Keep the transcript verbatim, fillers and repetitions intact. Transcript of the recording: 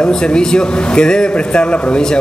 Un servicio que debe prestar la provincia.